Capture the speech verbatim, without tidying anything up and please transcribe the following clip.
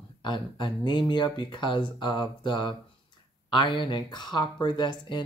An- anemia because of the iron and copper that's in.